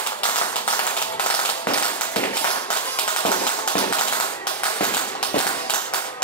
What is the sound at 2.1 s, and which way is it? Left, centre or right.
Tap, centre.